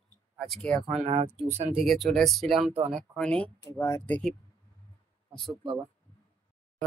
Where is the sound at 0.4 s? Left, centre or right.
Centre.